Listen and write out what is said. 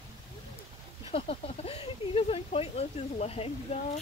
He doesn't quite lift his legs though.